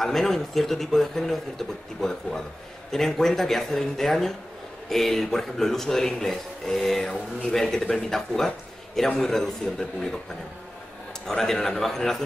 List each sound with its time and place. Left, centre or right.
0.0 s speech: centre
11.2 s speech: centre